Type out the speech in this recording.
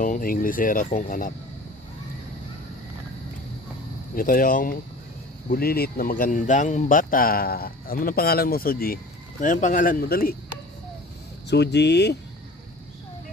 Yung Inglesera kong anak. Ito yung bulilit na magandang bata. Ano na pangalan mo, Suji? Ano yung pangalan mo? Dali. Suji?